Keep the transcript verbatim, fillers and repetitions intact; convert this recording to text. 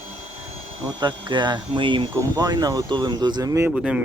Отаке. Миємо комбайна, готовим до зими, будемо.